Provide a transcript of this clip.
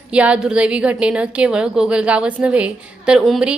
या दुर्दैवी घटनेनं केवळ गोगलगावच नव्हे तर उमरी.